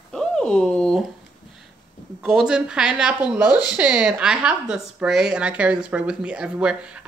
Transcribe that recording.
Ooh. Golden pineapple lotion. I have the spray and I carry the spray with me everywhere.